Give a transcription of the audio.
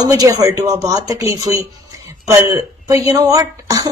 मुझे हर्ट हुआ, बहुत तकलीफ हुई, पर you know what?